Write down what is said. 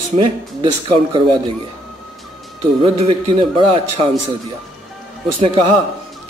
इसमें डिस्काउंट करवा देंगे। तो वृद्ध व्यक्ति ने बड़ा अच्छा आंसर दिया। उसने कहा।